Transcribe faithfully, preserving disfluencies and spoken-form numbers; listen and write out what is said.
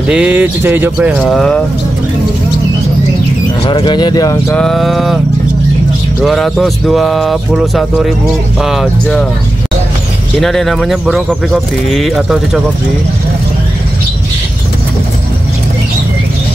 Di cucak hijau P H. Nah, harganya di angka dua ratus dua puluh satu ribu aja. Ini ada yang namanya burung kopi-kopi atau cucak kopi.